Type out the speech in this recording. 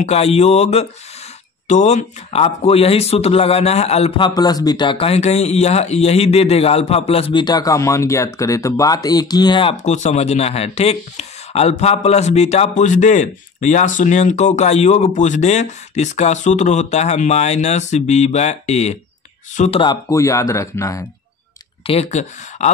का योग, तो आपको यही सूत्र लगाना है alpha plus beta. कहीं कहीं यही दे देगा alpha plus beta का मान ज्ञात करें, तो बात एक ही है, आपको समझना है, ठीक। Alpha plus beta पूछ दे या शून्यांकों का योग पूछ दे तो इसका सूत्र होता है -b/a। सूत्र आपको याद रखना है, ठीक। अब।